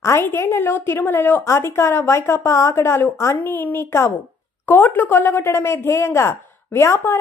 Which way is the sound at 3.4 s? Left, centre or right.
Left.